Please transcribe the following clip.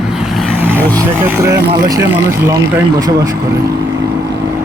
তো সেক্ষেত্রে মালয়েশিয়া মানুষ লং টাইম বসবাস করে।